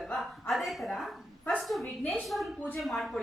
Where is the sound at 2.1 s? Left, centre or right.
Centre.